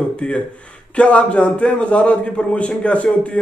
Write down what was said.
होती है। क्या आप जानते हैं मज़ारात की प्रमोशन कैसे होती है?